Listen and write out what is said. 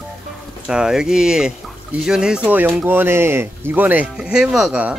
자, 여기 이준해수연구원에 이번에 해마가